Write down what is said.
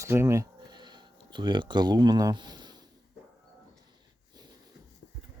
Рослини, туя колумна.